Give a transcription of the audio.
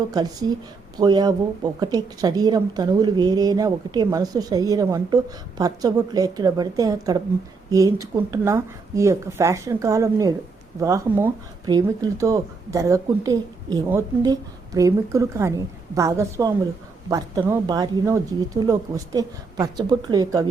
కలిసి పోయావు, ఒకటే శరీరం, తనువులు వేరైనా ఒకటే మనసు శరీరం అంటూ పచ్చబొట్లు ఎక్కడ పడితే అక్కడ వేయించుకుంటున్న ఈ యొక్క ఫ్యాషన్ కాలం నేడు. వివాహము ప్రేమికులతో జరగకుంటే ఏమవుతుంది? ప్రేమికులు కానీ భాగస్వాములు భర్తనో భార్యనో జీవితంలోకి వస్తే పచ్చబొట్లు యొక్క.